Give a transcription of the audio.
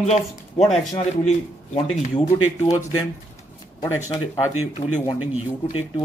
Of what action are they truly wanting you to take towards them? What action are they truly wanting you to take towards?